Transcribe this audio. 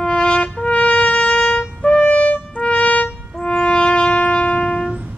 (no speech)